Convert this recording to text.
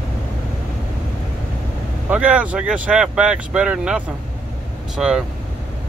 Well, guys, I guess half back's better than nothing. So.